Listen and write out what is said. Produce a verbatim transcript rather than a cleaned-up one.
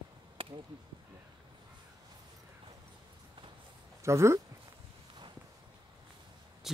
Tu as vu?